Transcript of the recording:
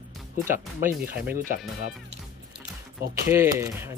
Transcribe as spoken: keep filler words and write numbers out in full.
รู้จักไม่มีใครไม่รู้จักนะครับ โอเค